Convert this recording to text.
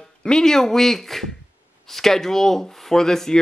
Media Week schedule for this year.